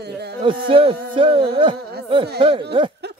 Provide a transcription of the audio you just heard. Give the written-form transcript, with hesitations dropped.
Ase, ase.